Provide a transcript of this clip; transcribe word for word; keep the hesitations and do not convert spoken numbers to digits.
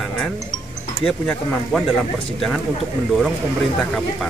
Dia punya kemampuan dalam persidangan untuk mendorong pemerintah kabupaten.